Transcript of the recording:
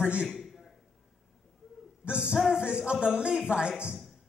For you. The service of the Levites.